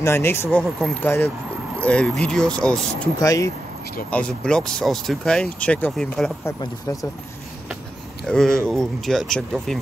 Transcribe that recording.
Nein, nächste Woche kommt geile Videos aus Türkei. Ich glaub, Also Blogs aus Türkei. Checkt auf jeden Fall ab, halt mal die Fresse. Und ja, checkt auf jeden